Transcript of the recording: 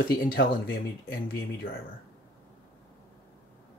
With the Intel NVMe driver.